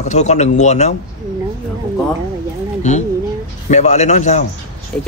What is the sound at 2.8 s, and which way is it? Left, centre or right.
A man's voice, left.